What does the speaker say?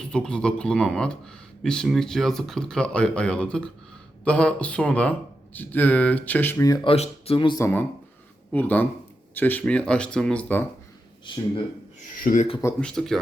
39'da da kullanan var. Biz şimdi cihazı 40'a ayarladık. Daha sonra çeşmeyi açtığımız zaman, buradan çeşmeyi açtığımızda, şimdi şuraya kapatmıştık ya.